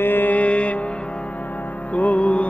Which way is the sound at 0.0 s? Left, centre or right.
Left.